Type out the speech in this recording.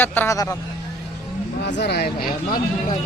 75,000. बाजार आहे भाई, मग.